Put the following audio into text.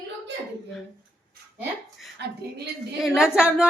ક્યાંથી ગયો? હે, આ ઢીંગલી. એ નશાનો.